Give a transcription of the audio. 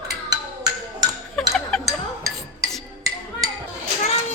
마음에 안 들어?